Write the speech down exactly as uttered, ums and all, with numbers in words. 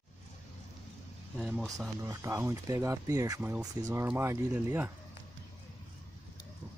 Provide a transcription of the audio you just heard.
É, moçada, hoje tá ruim de pegar peixe, mas eu fiz uma armadilha ali, ó.